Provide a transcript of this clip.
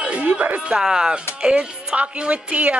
You better stop. It's Talking with Tia.